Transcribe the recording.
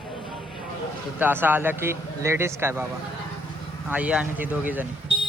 इथं असं आलं की लेडीज काय बाबा, आई आणि ती दोघी जणी.